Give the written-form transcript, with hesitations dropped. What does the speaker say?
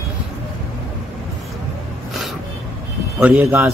और ये कहाँ?